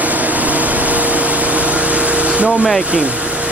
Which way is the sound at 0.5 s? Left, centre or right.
Right.